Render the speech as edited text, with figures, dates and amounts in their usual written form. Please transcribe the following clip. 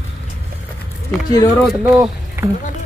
Cici loro telu.